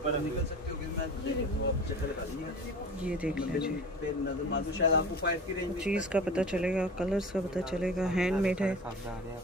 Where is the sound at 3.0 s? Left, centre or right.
Centre.